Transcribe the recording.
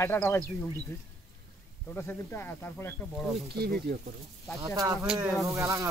এটা তুই উল্টিতিস তো ওটা সেদিনটা, তারপর একটা বড় কি ভিডিও করো? আচ্ছা আছে লোক এলাং।